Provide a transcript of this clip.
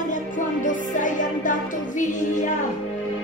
Quando sei andato via.